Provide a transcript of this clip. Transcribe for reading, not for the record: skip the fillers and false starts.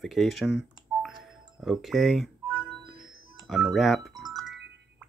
Okay. Unwrap.